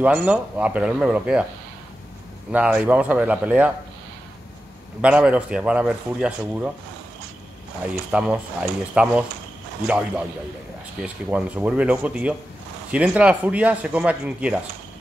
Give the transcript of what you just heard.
Ah, pero él me bloquea. Nada, y vamos a ver la pelea. Van a ver hostias, van a ver furia seguro. Ahí estamos, ahí estamos. Mira, mira, mira, mira. Es que cuando se vuelve loco, tío. Si le entra la furia, se come a quien quieras.